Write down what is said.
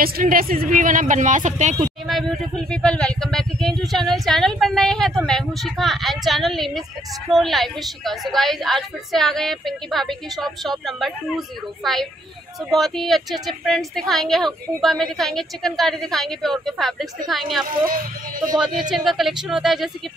Western dresses भी बनवा सकते हैं कुछ। My beautiful people, welcome back again to channel. Channel पर नए हैं तो मैं हूं Shikha and channel name is explore life with Shikha. So guys, आज फिर से आ गए हैं पिंकी भाभी की shop, shop number 205। सो बहुत ही अच्छे अच्छे प्रिंट्स दिखाएंगे, हकूबा में दिखाएंगे, चिकनकारी दिखाएंगे, प्योर के फैब्रिक्स दिखाएंगे आपको। तो बहुत ही अच्छे इनका कलेक्शन होता है, जैसे कि।